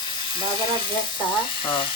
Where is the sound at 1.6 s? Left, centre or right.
Centre.